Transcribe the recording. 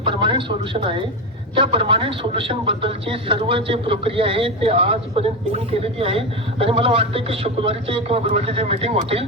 Permanent solution आहे, त्या permanent solution बद्दलची सर्व जे प्रक्रिया आहे ते आजपर्यंत पूर्ण केलेली आहे आणि मला वाटतं की शुक्रवारीचे किंवा गुरुवारचे जे मीटिंग होतील.